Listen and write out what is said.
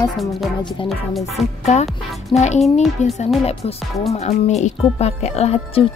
Semoga majikannya sampai suka. Nah, ini biasanya lek bosku maeme iku pakai lacu.